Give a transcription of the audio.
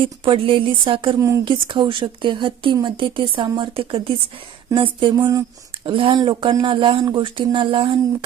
पडलेली साखर मुंगीच खाऊ शकते. हत्तीमध्ये ते सामर्थ्य कधीच नसते. म्हणून लहान लोकांना लहान गोष्टींना लहान.